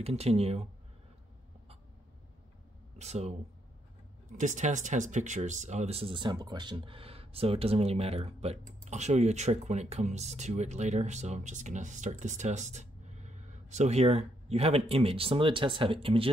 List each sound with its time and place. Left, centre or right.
0.0 s speech: right
3.0 s speech: right
4.4 s speech: right